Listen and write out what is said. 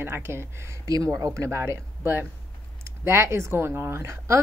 I can be more open about it. But that is going on.